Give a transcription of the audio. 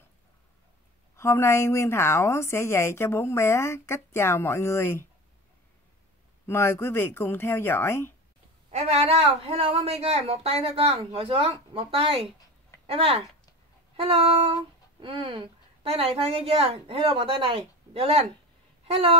Hôm nay Nguyên Thảo sẽ dạy cho bốn bé cách chào mọi người. Mời quý vị cùng theo dõi. Eva đâu? Hello mommy coi, một tay thôi con, ngồi xuống, một tay. Eva. Hello. Ừ, tay này thôi nghe chưa? Hello bằng tay này, đưa lên. Hello.